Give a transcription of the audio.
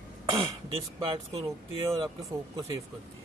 Disc pads को रोकती है और आपके फोर्क को सेव करती है।